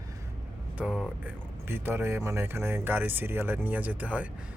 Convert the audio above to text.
তো ভিতরে মানে এখানে গাড়ি সিরিয়ালে নিয়ে যেতে হয়।